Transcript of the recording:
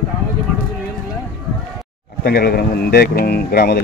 ಅತ್ತಂಗೆರಳ ಗ್ರಾಮ ಒಂದೇ ಗ್ರಾಮದಲ್ಲಿ.